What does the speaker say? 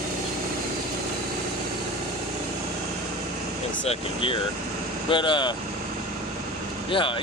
In second gear. But yeah,